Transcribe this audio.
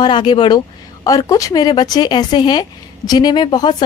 और आगे बढ़ो। और कुछ मेरे बच्चे ऐसे हैं जिन्हें मैं बहुत।